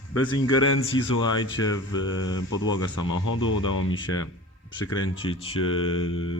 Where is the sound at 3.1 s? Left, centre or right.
Left.